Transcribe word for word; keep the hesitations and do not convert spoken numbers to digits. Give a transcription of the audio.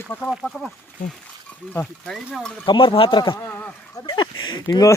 కమ్మర్ हाथ रखा। ఇంకో.